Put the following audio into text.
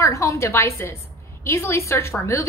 Home devices. Easily search for movies.